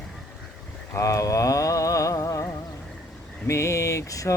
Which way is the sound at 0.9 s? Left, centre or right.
Left.